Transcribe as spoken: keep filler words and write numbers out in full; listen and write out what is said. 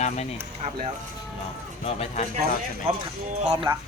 น้ำไหมนี่ อาบแล้ว รอรอไปทาน พร้อม ข้าวใช่ไหม พร้อมพร้อมละ